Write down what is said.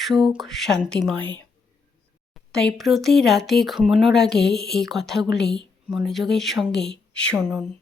সুখ শান্তিময়। তাই প্রতি রাতে ঘুমানোর আগে এই কথাগুলি মনোযোগের সঙ্গে শুনুন।